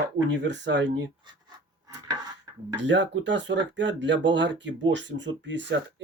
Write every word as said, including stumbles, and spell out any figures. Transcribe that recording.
Універсальні. Для кута сорок п'ять, для болгарки Bosch сімсот п'ятдесят.